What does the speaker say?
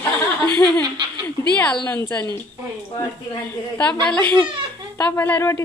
दिइहाल्नुहुन्छ नि। तपाईँलाई रोटी।